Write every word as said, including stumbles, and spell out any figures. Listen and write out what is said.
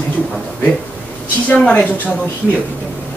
해주고 간다. 왜? 시장 안에조차도 힘이 없기 때문에.